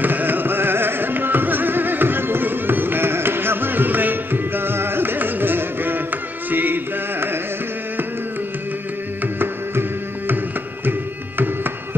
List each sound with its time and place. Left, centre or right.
0.0 s music: right
9.4 s music: right